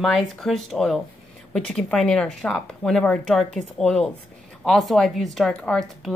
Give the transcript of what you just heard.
Cursed Oil, which you can find in our shop, one of our darkest oils. Also, I've used Dark Arts.